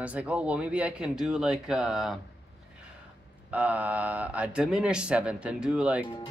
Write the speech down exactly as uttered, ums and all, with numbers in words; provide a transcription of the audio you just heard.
I was like, oh, well, maybe I can do like a, uh, a diminished seventh and do like.